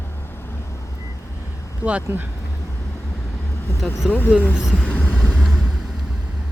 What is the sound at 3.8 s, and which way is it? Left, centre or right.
Speech, centre.